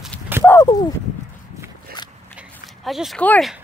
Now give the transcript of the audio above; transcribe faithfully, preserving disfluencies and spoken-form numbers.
Woo! I just scored.